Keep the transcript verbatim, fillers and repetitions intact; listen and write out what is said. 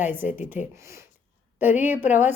जायचं आहे तिथे. तरी प्रवास.